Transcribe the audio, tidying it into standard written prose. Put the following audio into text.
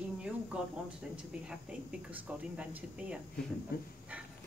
He knew God wanted him to be happy because God invented beer.